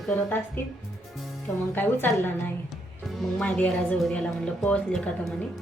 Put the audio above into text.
करत असतील. तर मग काय उचलला नाही. मग माझ्या देराजवळ याला म्हणलं पोहोचले का? तर म्हणे.